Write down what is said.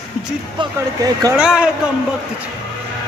जिद पकड़ के खड़ा है कमबख्त।